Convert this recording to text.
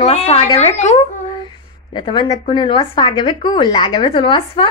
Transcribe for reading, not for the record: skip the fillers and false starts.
الوصفة عجبتكم، أتمنى تكون الوصفة عجبتكم، واللي عجبته الوصفة.